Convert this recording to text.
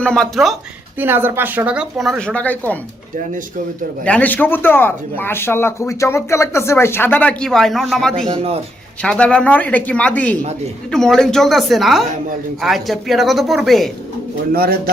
মাত্র 3500 টাকা, 1500 টাকায় কম। ড্যানিশ কবুতর ভাই। ড্যানিশ কবুতর, মাশাআল্লাহ খুবই চমৎকার লাগতেছে ভাই। সাদাটা কি ভাই, নর না মাদি? সাদাটা নর। সাদাটা নর, এটা কি মাদি? মাদি। একটু মর্নিং চলতেছে না? হ্যাঁ, মল্টিং চলতেছে। আচ্ছা, পিয়াটা কত পড়বে? ওই নরের।